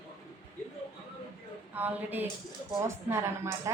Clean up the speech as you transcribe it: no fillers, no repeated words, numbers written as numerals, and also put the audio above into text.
Already కోస్తున్నారనమాట.